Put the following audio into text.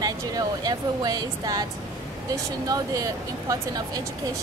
Nigeria or everywhere is that they should know the importance of education.